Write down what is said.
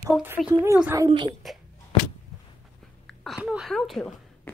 Post the freaking videos I make. I don't know how to.